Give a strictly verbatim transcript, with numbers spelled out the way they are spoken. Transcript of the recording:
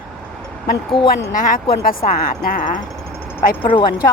มันกวนนะคะ กวนประสาทนะคะ ไปปรวนช่อง